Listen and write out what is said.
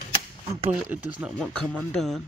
But it does not want to come undone.